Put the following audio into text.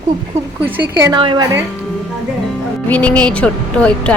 খুব খুব খুশি, খেয়ে নাও এবারে। ইভিনিংয়ে এই ছোট্ট একটু।